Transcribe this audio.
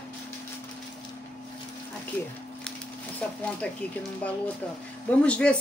Aqui, essa ponta aqui que não embalou tanto. Vamos ver.